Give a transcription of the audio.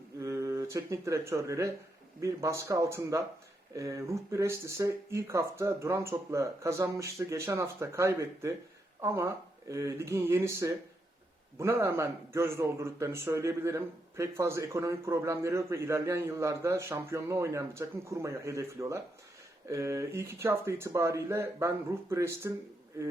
Teknik direktörleri bir baskı altında. Rukh Brest ise ilk hafta duran topla kazanmıştı. Geçen hafta kaybetti. Ama ligin yenisi, buna rağmen göz doldurduklarını söyleyebilirim. Pek fazla ekonomik problemleri yok ve ilerleyen yıllarda şampiyonluğu oynayan bir takım kurmayı hedefliyorlar. İlk iki hafta itibariyle ben Rukh Brest'in